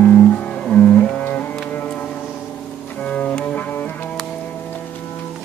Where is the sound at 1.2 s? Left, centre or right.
Left.